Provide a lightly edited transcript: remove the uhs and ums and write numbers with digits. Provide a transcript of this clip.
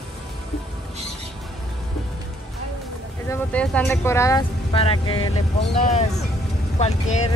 Esas botellas están decoradas para que le pongas cualquier